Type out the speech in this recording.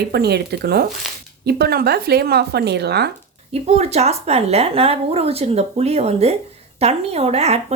பண்ணி எடுத்துக்கணும். இப்போ நம்ம ஃப்ளேம் ஆஃப் பண்ணிடலாம். இப்போ ஒரு சாஸ் பேனில் நான் ஊற வச்சுருந்த புளியை வந்து தண்ணியோட ஆட்.